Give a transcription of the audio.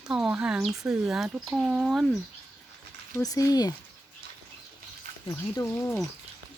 ต่อหางเสือทุกคน ดูสิ เดี๋ยวให้ดู